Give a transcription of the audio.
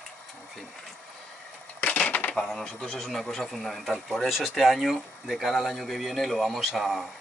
En fin, para nosotros es una cosa fundamental. Por eso este año, de cara al año que viene, lo vamos a